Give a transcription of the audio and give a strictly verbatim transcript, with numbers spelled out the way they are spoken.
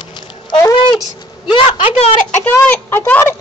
Alright. Yeah, I got it. I got it. I got it.